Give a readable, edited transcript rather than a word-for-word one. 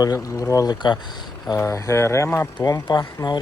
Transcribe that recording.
Ролика ГРМ, помпа на.